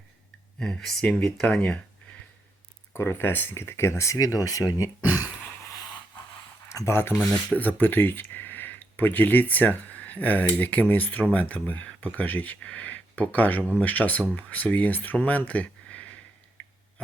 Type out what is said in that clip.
Всім вітання. Коротесеньке таке у нас відео сьогодні. Багато мене запитують, поділіться, якими інструментами, покажіть. Покажемо ми з часом свої інструменти.